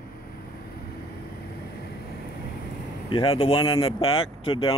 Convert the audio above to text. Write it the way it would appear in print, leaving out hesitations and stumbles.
You have the one on the back to down.